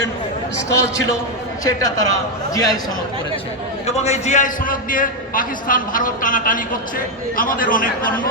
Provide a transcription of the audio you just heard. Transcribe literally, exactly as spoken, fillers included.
স্থল ছিল, সেটা তারা জিআই সনদ করেছে এবং এই জিআই সনদ দিয়ে পাকিস্তান, ভারত টানাটানি করছে। আমাদের অনেক পণ্য।